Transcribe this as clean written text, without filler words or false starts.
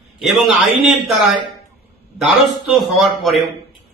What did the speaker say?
এবং আইনের দ্বারায় দ্বারস্থ হওয়ার পরেও।